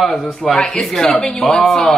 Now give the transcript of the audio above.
It's like, it's keeping you in tune.